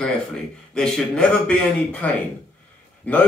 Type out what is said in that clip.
Carefully. There should never be any pain. No.